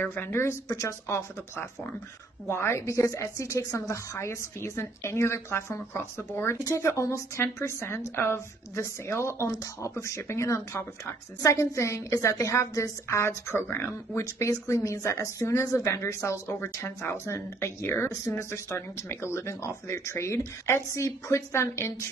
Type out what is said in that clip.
Vendors, but just off of the platform. Why? Because Etsy takes some of the highest fees than any other platform across the board. They take almost 10% of the sale on top of shipping and on top of taxes. Second thing is that they have this ads program, which basically means that as soon as a vendor sells over 10,000 a year, as soon as they're starting to make a living off of their trade, Etsy puts them into